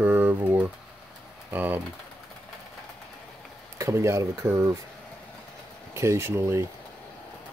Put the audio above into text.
Curve or coming out of a curve occasionally.